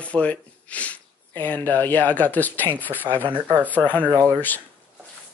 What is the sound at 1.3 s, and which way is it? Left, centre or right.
Speech, left.